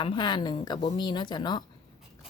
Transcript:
351กับบ่มีเนาะจ้ะเนาะ